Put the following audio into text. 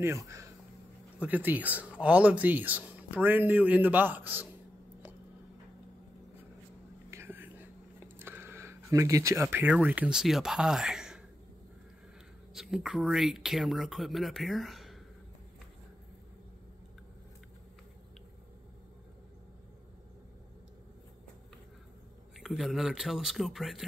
New. Look at these. All of these. Brand new in the box. Okay. I'm going to get you up here where you can see up high. Some great camera equipment up here. I think we got another telescope right there.